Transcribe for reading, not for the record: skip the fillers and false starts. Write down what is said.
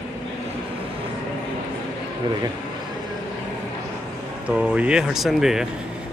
ये देखें, तो ये हडसन बे है।